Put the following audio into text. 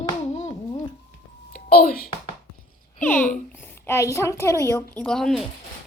어이. 야, 이 상태로 이거 하면.